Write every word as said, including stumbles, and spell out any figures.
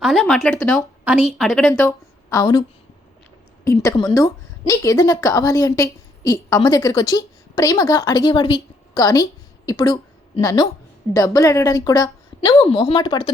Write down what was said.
అలా మాట్లాడుతున్నావు అని అడగడంతో, అవును, ఇంతకుముందు నీకేదన్నా కావాలి అంటే ఈ అమ్మ దగ్గరకు వచ్చి ప్రేమగా అడిగేవాడివి, కానీ ఇప్పుడు నన్ను డబ్బులు అడగడానికి కూడా నువ్వు మొహమాట పడుతున్నావు.